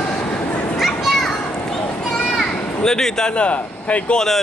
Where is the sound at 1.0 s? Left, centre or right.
Centre.